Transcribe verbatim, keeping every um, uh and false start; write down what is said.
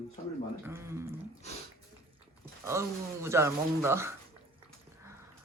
삼 일 만에? 음. 아이고, 잘 먹는다.